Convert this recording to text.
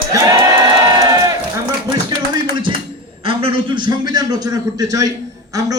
আমরা পরিষ্কারভাবেই বলেছি, আমরা নতুন সংবিধান রচনা করতে চাই। আমরা।